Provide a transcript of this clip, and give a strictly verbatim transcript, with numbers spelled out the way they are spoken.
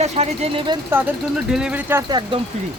শাড়ি যে নেবেন তাদের জন্য ডেলিভারি চার্জ একদম ফ্রি।